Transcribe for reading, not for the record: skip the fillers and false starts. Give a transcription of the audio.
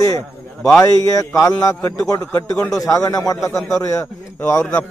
ಬಾಯಿಗೆ ಕಾಲ್ನ ಕಟ್ಟಿಕೊಂಡು ಸಾಗಣೆ ಮಾಡ್ತಕ್ಕಂಥವ್ರು ಅವ್ರನ್ನ.